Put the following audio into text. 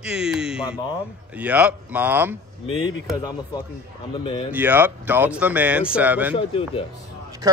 My mom? Yep, mom. Me, because I'm the man. Yep, Dalt's the man, 7. What should I do with this?